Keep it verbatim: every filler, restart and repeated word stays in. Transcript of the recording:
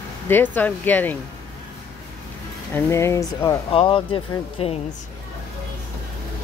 This I'm getting. And these are all different things.